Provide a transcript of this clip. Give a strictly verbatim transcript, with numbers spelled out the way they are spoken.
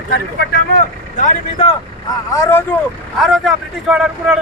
తరిమి కొట్టాము. దాని మీద ఆ- ఆ రోజు ఆ రోజు ఆ బ్రిటిష్ వాడు అనుకున్నాడు.